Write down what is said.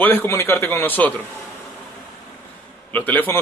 Puedes comunicarte con nosotros. Los teléfonos.